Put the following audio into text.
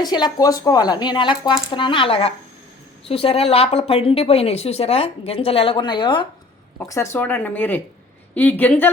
ఇలా కోసుకోవాలి. నేను ఎలా కోస్తున్నానో అలాగా. చూసారా, లోపల పండిపోయినాయి. చూసారా గింజలు ఎలాగున్నాయో ఒకసారి చూడండి మీరే. ఈ గింజలు.